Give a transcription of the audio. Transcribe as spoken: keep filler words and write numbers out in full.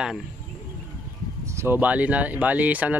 Yan. So bali na bali sana.